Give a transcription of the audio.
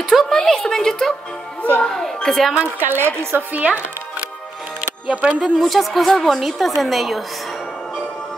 YouTube, mami, ¿están en YouTube? Sí. Que se llaman Caleb y Sofía. Y aprenden muchas cosas bonitas en ellos.